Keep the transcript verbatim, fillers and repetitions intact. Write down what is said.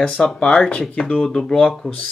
Essa parte aqui do, do bloco.